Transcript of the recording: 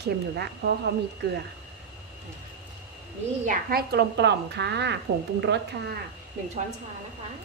ค็มอยู่แล้ว เพราะเขามีเกลือ นี่อยากให้กลมกล่อมค่ะ ผงปรุงรสค่ะ1ช้อนชานะคะ